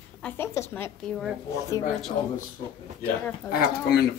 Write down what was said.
I think this might be the original. Yeah. I have to come in.